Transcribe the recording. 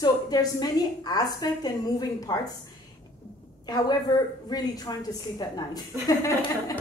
So there's many aspects and moving parts. However, really trying to sleep at night.